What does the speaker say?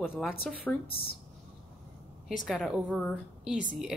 With lots of fruits. He's got an over easy.